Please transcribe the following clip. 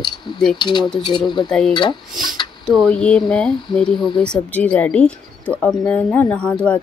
देखनी हो तो ज़रूर बताइएगा। तो ये मैं मेरी हो गई सब्जी रेडी। तो अब मैं ना नहा धोवा।